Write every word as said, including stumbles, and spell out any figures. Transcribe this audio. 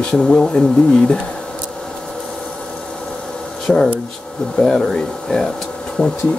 Will indeed charge the battery at twenty.